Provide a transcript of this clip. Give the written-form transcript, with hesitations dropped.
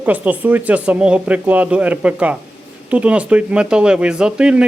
Стосується самого прикладу РПК. Тут у нас стоїть металевий затильник.